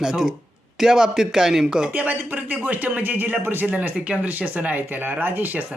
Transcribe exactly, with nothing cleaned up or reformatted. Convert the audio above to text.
हो. त्या बाबतीत काय नेमकं? त्या बाबतीत प्रत्येक गोष्ट म्हणजे जिल्हा परिषदला नसते, केंद्र शासन आहे, त्याला राज्य शासन.